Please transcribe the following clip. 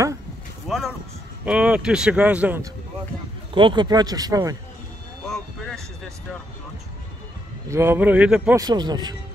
A? U Analux. O, ti si gazda onda. Koliko plaćaš spavanje? Pa 50-60 evra po noći. Dobro, ide posao znači.